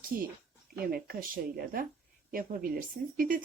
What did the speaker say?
2 yemek kaşığıyla da yapabilirsiniz. Bir de